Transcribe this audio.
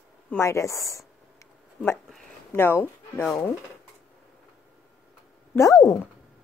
Midas. No, no. No!